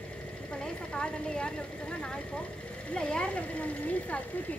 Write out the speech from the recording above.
இப்போ லேசாக கால் ரெண்டு ஏரில் விட்டுக்கோங்க. நான் இப்போ இல்லை ஏரில் விட்டு நம்ம மீன்ஸ் தூக்கி.